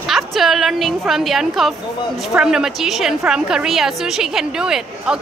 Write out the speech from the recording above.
After learning from the uncle, from the magician from Korea, Sushi can do it.